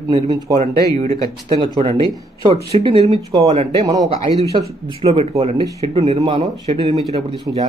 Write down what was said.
నిర్మించుకోవాలంటే ఈ వీడియో ఖచ్చితంగా చూడండి. సో షెడ్ నిర్మించుకోవాలంటే మనం ఒక 5 విషయాలు దృష్టిలో పెట్టుకోవాలండి. షెడ్ నిర్మాణం, షెడ్ నిర్మించేటప్పుడు తీసుకున్న